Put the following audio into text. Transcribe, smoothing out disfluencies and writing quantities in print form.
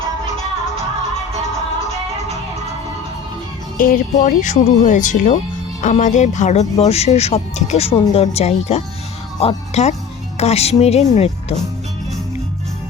এরপরই শুরু হয়েছিল আমাদের ভারতবর্ষের সবথেকে সুন্দর জায়গা, অর্থাৎ কাশ্মীরের নৃত্য।